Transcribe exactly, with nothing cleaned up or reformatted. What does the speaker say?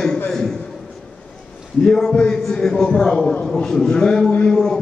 Європейці не по праву, тому що живемо в Європі.